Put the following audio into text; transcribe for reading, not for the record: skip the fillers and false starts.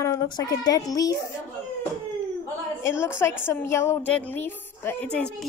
It looks like a dead leaf. It looks like some yellow dead leaf, but it is